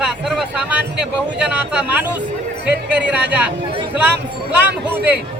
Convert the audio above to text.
सर्वसामान्य बहुजनाचा माणूस, शेतकरी राजा सुफलाम सुफलाम होऊ दे.